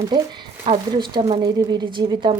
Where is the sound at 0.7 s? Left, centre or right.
Centre.